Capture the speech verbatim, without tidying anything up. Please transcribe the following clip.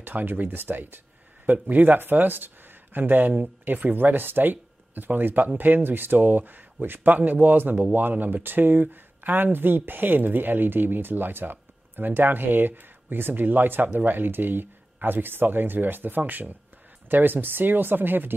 Time to read the state. But we do that first, and then if we've read a state, it's one of these button pins, we store which button it was, number one or number two, and the pin of the L E D we need to light up. And then down here, we can simply light up the right L E D as we start going through the rest of the function. There is some serial stuff in here for